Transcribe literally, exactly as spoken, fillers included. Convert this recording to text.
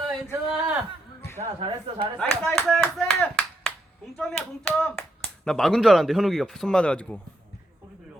괜찮아. 자, 잘했어, 잘했어. Nice, nice, nice. 동점이야, 동점. 나 막은 줄 알았는데 현욱이가 손 맞아가지고. 소리 들려.